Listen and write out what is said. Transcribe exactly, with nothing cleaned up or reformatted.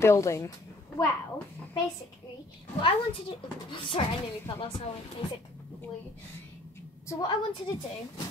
Building. Well, basically, what I wanted to... Sorry, I nearly fell. That's how I went basically. So what I wanted to do